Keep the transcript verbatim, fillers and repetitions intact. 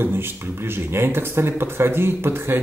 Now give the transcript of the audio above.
Значит, приближение. Они так стали подходить, подходить.